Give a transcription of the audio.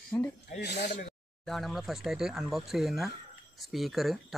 ഇതാണ് നമ്മൾ ഫസ്റ്റായിട്ട് അൺബോക്സ് ചെയ്യുന്ന സ്പീക്കർ.